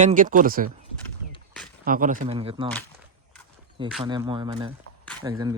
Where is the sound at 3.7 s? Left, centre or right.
Centre.